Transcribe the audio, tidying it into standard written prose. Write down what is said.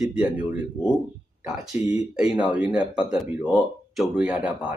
ဖြစ်ပျက်မျိုးတွေကိုဒါအချစ်ရေးအိမ်ထောင်ရေးနဲ့ပတ်သက်ပြီးတော့ကြုံတွေ့ရတတ်ပါ။